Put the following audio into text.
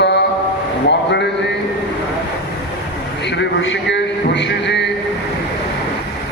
वांजळेजी, Shri Rishikesh Joshiji.